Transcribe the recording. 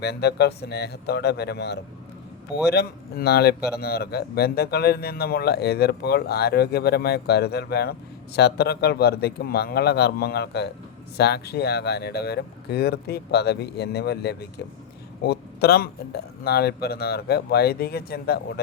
ബന്ധുക്കൾ സ്നേഹത്തോടെ പെരുമാറും. പൂരം നാളിൽ പിറന്നവർക്ക് ബന്ധുക്കളിൽ നിന്നുമുള്ള എതിർപ്പുകൾ, ആരോഗ്യപരമായ കരുതൽ വേണം. ശത്രുക്കൾ വർദ്ധിക്കും. മംഗളകർമ്മങ്ങൾക്ക് സാക്ഷിയാകാൻ ഇടവരും. കീർത്തി, പദവി എന്നിവ ലഭിക്കും. ഉത്രം നാളിൽ പിറന്നവർക്ക് വൈദിക ചിന്ത.